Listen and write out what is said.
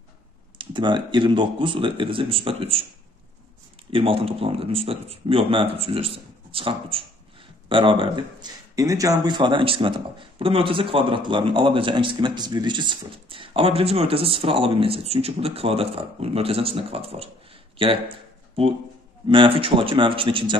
Deməli, 29, o da edəcək müsbət 3. 26-nın toplamında müsbət 3. Yox, mənfi 3, üzr istəyirəm. Çıxaq 3. Bərabərdir. İndi gəlin bu ifadənin ən kiçik qiymətinə bax. Burada mötərizə kvadratlarının ala biləcəyi ən kiçik qiymət biz bilirik ki, 0-dır. Amma birinci mötərizə 0-ı ala bilməyəcək. Çünki burada kvadrat var. Bu mötərizənin içində kvadrat var. Gərək bu mənfi 2 olar ki, mənfi 2-ni 2-ni.